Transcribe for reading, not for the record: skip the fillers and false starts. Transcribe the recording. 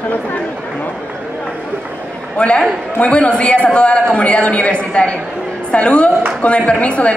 Hola, muy buenos días a toda la comunidad universitaria. Saludo con el permiso del